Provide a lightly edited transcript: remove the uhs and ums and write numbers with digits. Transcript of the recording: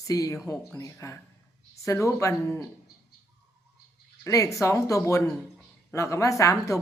46 นี่ค่ะ สรุปอันเลขสองตัวบน เราก็มาสามตัว